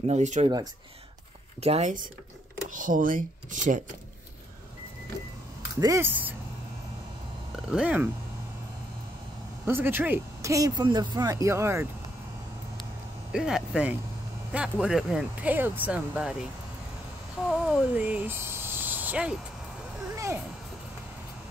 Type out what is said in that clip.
Melly's Jewelry Box. Guys, holy shit. This limb looks like a tree. Came from the front yard. Look at that thing. That would have impaled somebody. Holy shit, man.